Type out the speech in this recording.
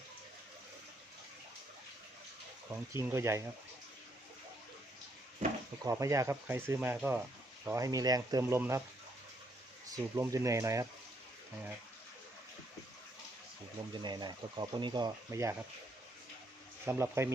ของจริงก็ใหญ่ครับ ประกอบไม่ยากครับ ใครซื้อมาก็ขอให้มีแรงเติมลมนะครับ สูบลมจะเหนื่อยหน่อยครับ นะครับ สูบลมจะเหนื่อยหน่อยประกอบพวกนี้ก็ไม่ยากครับ สำหรับใครมี